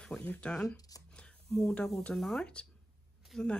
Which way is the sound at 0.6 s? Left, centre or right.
Left.